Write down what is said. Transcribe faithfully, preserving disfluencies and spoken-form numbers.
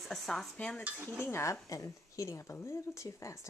A saucepan that's heating up, and heating up a little too fast.